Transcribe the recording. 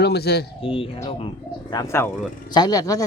ลมณ์ซื่อ ขี่อารมณ์สามเศร้าโลด สายเลือดมาแต่